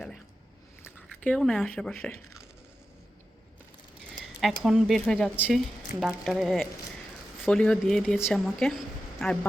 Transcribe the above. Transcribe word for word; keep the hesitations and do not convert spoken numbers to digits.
কেউ নেই আশেপাশে। এখন বের হয়ে যাচ্ছি, ডাক্তারে ফোলিও দিয়ে দিয়েছে আমাকে। আর।